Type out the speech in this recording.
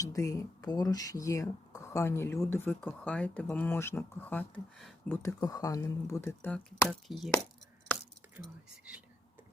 Завжди поруч є кохані люди, ви кохаєте, вам можна кохати, бути коханими. Буде так і так і є. Відкривайся шлях.